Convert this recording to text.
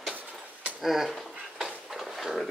Got a pair of